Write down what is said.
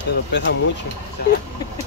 Pero pesa mucho.